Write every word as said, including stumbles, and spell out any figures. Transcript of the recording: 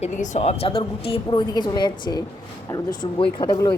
এদিকে সব চাদর গুটিয়ে পুরো ওইদিকে চলে যাচ্ছে, আর ওদের সব বই খাতাগুলো।